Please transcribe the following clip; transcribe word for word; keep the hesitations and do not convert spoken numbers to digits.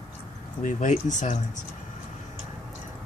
We wait in silence.